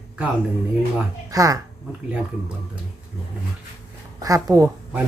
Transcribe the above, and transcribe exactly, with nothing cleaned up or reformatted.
เก้าหนึ่งนี่มันว่า ค่ะ มันเรียนขึ้นบนตัวนี้ลงมา ค่ะปู วัน